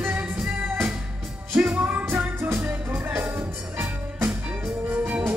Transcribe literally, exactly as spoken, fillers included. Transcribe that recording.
Next day, she won't try to take her out.